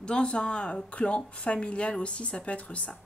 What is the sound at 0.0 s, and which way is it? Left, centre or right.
Speech, left.